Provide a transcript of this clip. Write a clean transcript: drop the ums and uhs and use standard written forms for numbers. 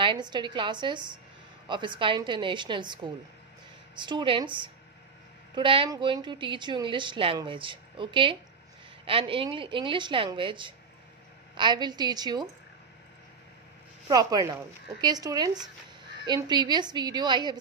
Online study classes of Sky International School. Students, today I am going to teach you English language. Okay? And in English language, I will teach you proper noun. Okay, students? In previous video, I have